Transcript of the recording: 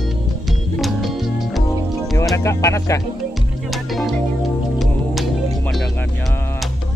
Gimana Kak? Panas kah? Oh, pemandangannya.